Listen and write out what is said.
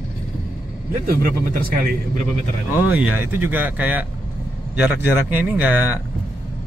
Lihat tuh berapa meter sekali, berapa meter ada. Oh iya, itu juga kayak jarak-jaraknya ini nggak.